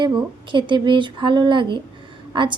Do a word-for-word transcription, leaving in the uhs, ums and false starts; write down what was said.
দেব, খেতে বেশ ভালো লাগে। আজ।